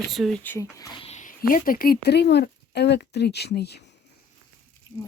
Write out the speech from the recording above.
Працюючий. Є такий тример електричний.